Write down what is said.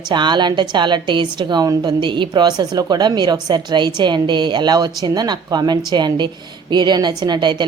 చాలా అంటే చాలా టేస్ట్గా ఉంటుంది. ఈ ప్రాసెస్లో కూడా మీరు ఒకసారి ట్రై చేయండి. ఎలా వచ్చిందో నాకు కామెంట్ చేయండి. వీడియో నచ్చినట్టయితే.